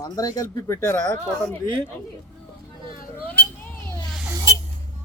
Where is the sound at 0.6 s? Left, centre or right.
Left.